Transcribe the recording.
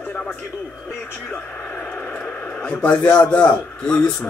Rapaziada, que isso, mano.